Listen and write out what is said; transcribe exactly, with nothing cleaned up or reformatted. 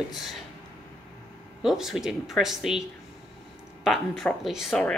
Oops, we didn't press the button properly. Sorry.